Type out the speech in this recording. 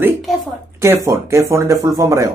K phone. K phone. K ഫോണിന്റെ full form പറയാമോ?